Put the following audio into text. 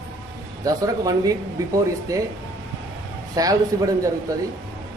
దసరాకు 1 week before ఇస్తే salaries ఇవ్వడం జరుగుతుంది.